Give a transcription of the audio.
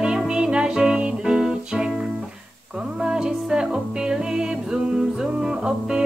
Vína žejdlíček. Komáři se opili, bzum, bzum, opili.